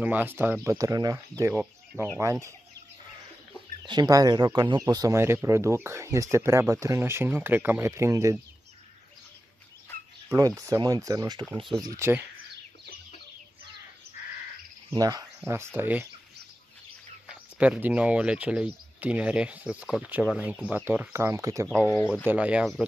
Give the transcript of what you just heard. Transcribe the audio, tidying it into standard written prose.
Numai asta bătrână de 8-9 ani. Și îmi pare rău că nu pot să o mai reproduc, este prea bătrână și nu cred că mai prinde plod, sămânță, nu știu cum se zice. Na, asta e. Sper din ouăle celei tinere să scot ceva la incubator, că am câteva ouă de la ea, vreo